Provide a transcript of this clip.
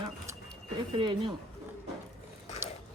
ไปเอ็กซเรย์นิ้ว